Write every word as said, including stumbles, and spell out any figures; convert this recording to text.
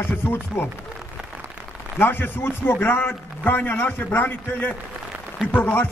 Naše sudstvo. Naše sudstvo grad ganja naše branitelje i proglašava.